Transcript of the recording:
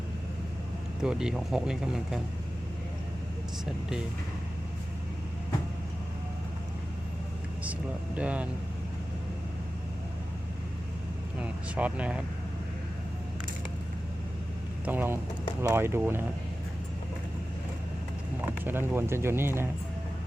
ตัว D66 นี่ก็เหมือนกัน ZD สลับด้าน ช็อตนะครับ ต้องลองลอยดูนะครับ มองจากด้านบนจะอยู่นี่นะฮะ